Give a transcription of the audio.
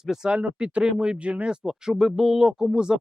Спеціально підтримують бджільництво, щоб було кому.